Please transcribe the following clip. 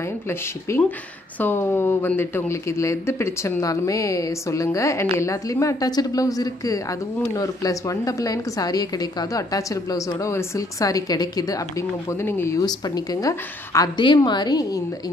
Plus shipping. So வந்துட்டு உங்களுக்கு இதில் எது பிடிச்சிருந்தாலுமே சொல்லுங்கள். அண்ட் எல்லாத்துலேயுமே அட்டாச்சு ப்ளவுஸ் இருக்குது. அதுவும் இன்னொரு ப்ளஸ். 199க்கு சாரியே கிடைக்காது. அட்டாச்சு ப்ளவுஸோட ஒரு சில்க் சாரீ கிடைக்கிது அப்படிங்கும்போது நீங்கள் யூஸ் பண்ணிக்கோங்க. அதே மாதிரி இந்த.